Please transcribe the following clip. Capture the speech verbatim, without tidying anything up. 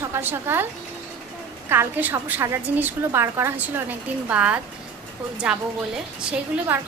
সকাল সকাল কালকে সব সাজার জিনিসগুলো বার করা হয়েছিল অনেকদিন বাদ যাব বলে, সেইগুলো বার।